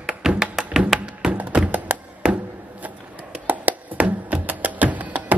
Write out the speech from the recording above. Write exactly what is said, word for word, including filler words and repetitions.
(no speech)